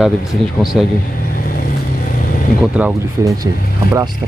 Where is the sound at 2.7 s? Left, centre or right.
Centre.